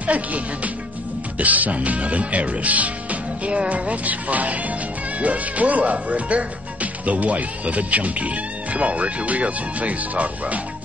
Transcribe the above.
Again. The son of an heiress. You're a rich boy. You're a screw up, Richter. The wife of a junkie. Come on, Richter, we got some things to talk about.